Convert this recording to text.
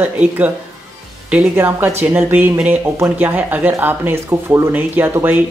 एक टेलीग्राम का चैनल भी मैंने ओपन किया है, अगर आपने इसको फॉलो नहीं किया तो भाई।